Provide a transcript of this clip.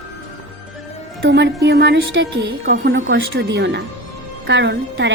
তোমার প্রিয় মানুষটাকে কখনো কষ্ট দিও না, কারণ তার।